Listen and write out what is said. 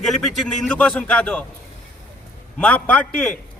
గెలిపించింది ఇందుకోసం కాదు. మా పార్టీ.